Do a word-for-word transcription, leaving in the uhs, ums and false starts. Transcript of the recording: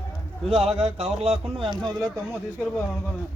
చూసి అలాగా కవర్ లాక్కుండా వెంటనే వదిలేస్తాము, తీసుకెళ్ళిపోయాను అనుకోని.